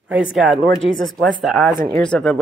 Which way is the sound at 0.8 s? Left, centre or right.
Centre.